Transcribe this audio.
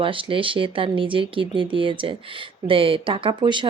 ভালোবাসলে সে তার নিজের কিডনি দিয়ে যায় দেয়। টাকা পয়সা।